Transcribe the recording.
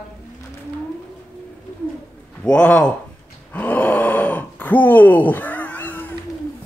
Wow! Cool!